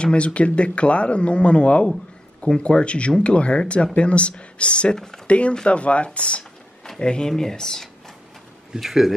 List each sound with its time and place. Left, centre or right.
0.0 s speech: left
4.9 s speech: centre
5.2 s speech: left; by 7.9 s centre
8.7 s speech: centre